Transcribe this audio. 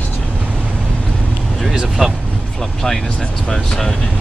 It is a floodplain, isn't it, I suppose, so.